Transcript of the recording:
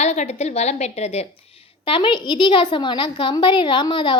காலகட்டத்தில் வளம் பெற்றது. தமிழ் இதிகாசமான கம்பரின் ராமாவதாரம்.